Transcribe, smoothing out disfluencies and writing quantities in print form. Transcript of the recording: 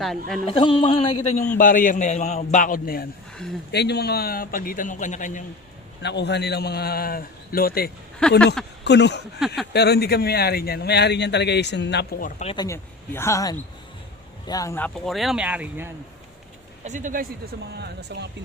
Ano? Itong mga nakikita yung barrier na yan, mga bakod na yan. Yan yung mga pagitan ng kanya-kanyang nakuha nilang mga lote. Kuno, kuno. Pero hindi kami may-ari niyan. May-ari niyan talaga is yung Napocor. Pakita niyo. Yan. Yan, Napocor. Yan ang may-ari niyan. Kasi ito guys, dito sa mga ano, sa mga